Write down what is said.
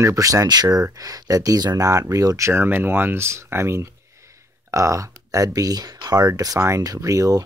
100% sure that these are not real German ones. I mean, that'd be hard to find real.